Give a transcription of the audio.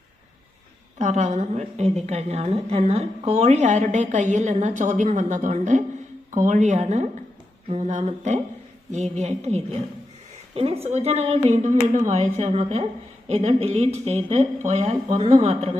താറാവ് നമ്മൾ എഴുതി കഴിഞ്ഞാണ്. എന്നാൽ കോഴി ആരുടെ കയ്യിൽ എന്ന ചോദ്യം വന്നതുകൊണ്ട് കോഴിയാണ് മൂന്നാമത്തെ ജീവിയായിട്ട് എഴുതിയത്. ഇനി സൂചനകൾ വീണ്ടും വീണ്ടും വായിച്ച് നമുക്ക് ഇത് ഡിലീറ്റ് ചെയ്ത് പോയാൽ ഒന്ന് മാത്രമേ.